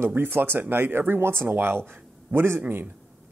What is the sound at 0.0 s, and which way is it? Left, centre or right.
Speech, right.